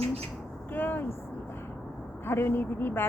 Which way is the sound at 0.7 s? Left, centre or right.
Left.